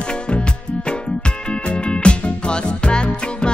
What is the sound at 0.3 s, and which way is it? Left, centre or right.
Music, left.